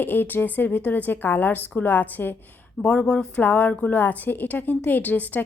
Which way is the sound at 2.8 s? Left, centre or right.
Centre.